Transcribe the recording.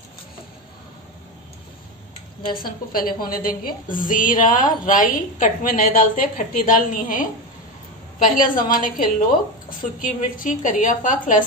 लहसुन को पहले होने देंगे। ज़ीरा राई कट में नहीं डालते, खट्टी दाल नहीं है। पहले ज़माने के लोग सूखी मिर्ची, करिया पाक, लहसुन।